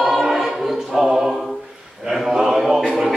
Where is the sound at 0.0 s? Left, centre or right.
Centre.